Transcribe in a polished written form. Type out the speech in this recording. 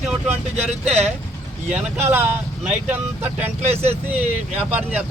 ఇవ్వటం అంటూ జరిగితే వెనకాల నైట్ అంతా టెంట్లు వేసేసి వ్యాపారం చేస్తారు.